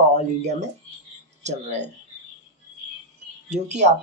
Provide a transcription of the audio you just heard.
All India में चल रहे हैं, जो कि आप।